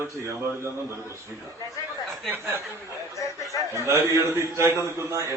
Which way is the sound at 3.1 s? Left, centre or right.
Left.